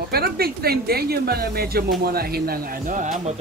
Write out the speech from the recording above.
Pero big time din yung mga medyo mumurahin ng ano,